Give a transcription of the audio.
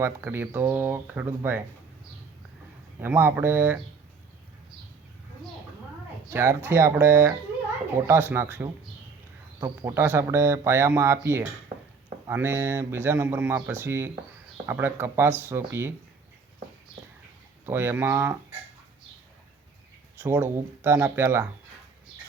વાત કરીએ તો ખેડૂતભાઈ, એમાં આપણે જ્યારથી આપણે પોટાશ નાખશું તો પોટાશ આપણે પાયામાં આપીએ અને બીજા નંબરમાં પછી આપણે કપાસ રોપીએ તો એમાં છોડ ઉગતાના પહેલાં.